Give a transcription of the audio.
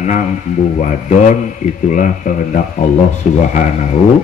Lanang mbuh wadon, itulah kehendak Allah Subhanahu.